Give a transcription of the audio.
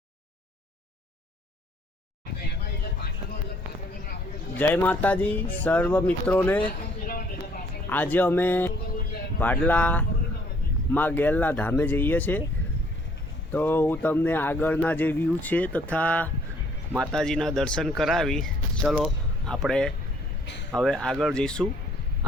જય માતાજી સર્વ મિત્રોને. આજે અમે ભાડલા માં ગેલના ધામે જઈએ છીએ, તો હું તમને આગળના જે વ્યૂ છે તથા માતાજીના દર્શન કરાવી. ચલો, આપણે હવે આગળ જઈશું.